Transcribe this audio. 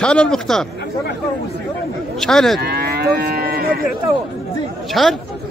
شحال المختار؟ شحال هذا؟ شحال؟